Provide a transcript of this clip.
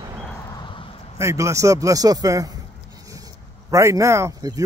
Hey, bless up, fam. Right now, if you're